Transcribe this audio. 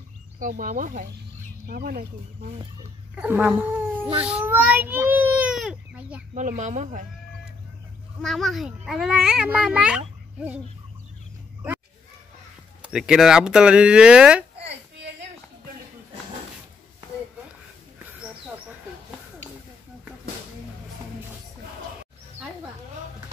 মামা হয়, মামা নাকি মামা? মামা। বলো মামা হয়। মামা হয়। মামা। কেডা আবুতলা রে?